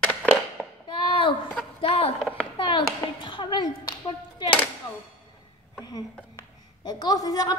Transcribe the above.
No, no, no, it's coming. What the The ghost is.